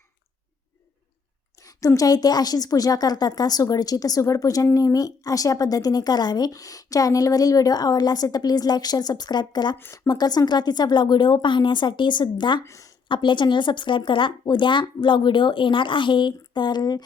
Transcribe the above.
तुमच्या इथे अशीच पूजा करतात का सुगडची? तर सुगड पूजन नेहमी अशा पद्धतीने करावे. चॅनेलवरील व्हिडिओ आवडला असेल तर please like, share, subscribe करा. मकर संक्रांतीचा ब्लॉग व्हिडिओ पाहण्यासाठी सुद्धा आपल्या चॅनलला सबस्क्राईब करा. उद्या ब्लॉग व्हिडिओ येणार आहे तर.